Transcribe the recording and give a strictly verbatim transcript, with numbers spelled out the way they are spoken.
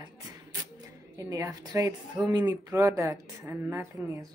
And I've tried so many products and nothing is.